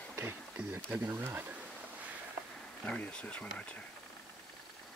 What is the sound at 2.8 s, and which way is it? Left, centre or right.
Speech, centre.